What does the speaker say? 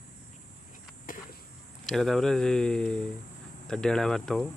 ଏଇଟା ତାପରେ ସେ ତା ଡେଣା ମାରିଦେବ।